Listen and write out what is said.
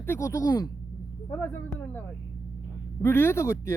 কতগুণ video তো করতে।